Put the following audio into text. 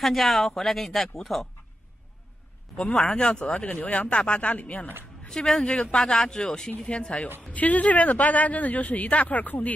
看家哦，回来给你带骨头。我们马上就要走到这个牛羊大巴扎里面了。这边的这个巴扎只有星期天才有。其实这边的巴扎真的就是一大块空地。